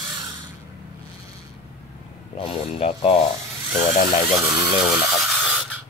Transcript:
เราหมุนแล้วก็ตัวด้านในจะหมุนเร็วนะครับ